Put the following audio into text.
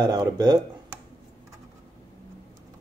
Out a bit.